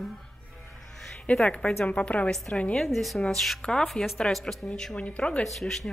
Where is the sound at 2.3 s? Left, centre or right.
Centre.